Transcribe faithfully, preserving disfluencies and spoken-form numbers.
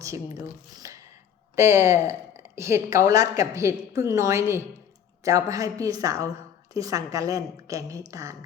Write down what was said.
ชิมดู แต่ เห็ดเกาลัดกับเห็ดพึ่งน้อยนี่ จะเอาไปให้พี่สาวที่สังกะแล่นแกงให้ทาน